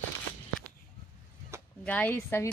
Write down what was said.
Guys अभी।